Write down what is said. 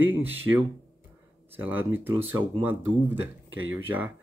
Preencheu, se ela me trouxe alguma dúvida, que aí eu já